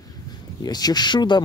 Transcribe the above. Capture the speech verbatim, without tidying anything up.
Я чешу до.